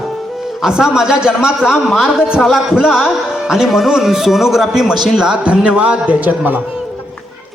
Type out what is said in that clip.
असा माझ्या जन्माचा मार्ग झाला खुला आणि म्हणून सोनोग्राफी मशीनला धन्यवाद द्यायच्यात मला.